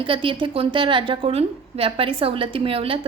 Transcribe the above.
कलिकत येथे कोणत्या राजाकडून व्यापारी सवलती मिळवल्या?